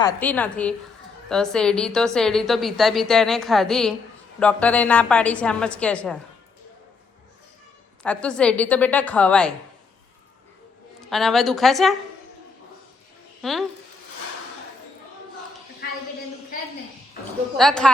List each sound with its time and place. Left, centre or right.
0.0 s a woman's voice: centre
8.0 s a woman's voice: centre
11.0 s a woman's voice: centre
13.4 s speech: centre
15.8 s a sound: left
17.6 s a woman's voice: centre